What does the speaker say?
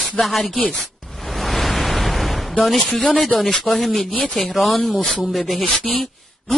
و هرگز. دانشجویان دانشگاه ملی تهران موسوم به بهشتی.